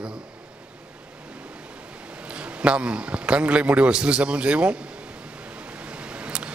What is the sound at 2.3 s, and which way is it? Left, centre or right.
A man's voice, centre.